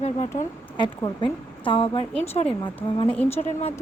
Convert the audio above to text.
Button add করবেন, তাও আবার ইনশটের মাধ্যমে, মানে ইনশটের মাধ্যমে।